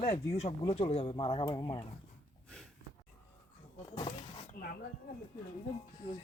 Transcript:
View সবগুলো চলে যাবে, মারা খাবো এমন মারা না।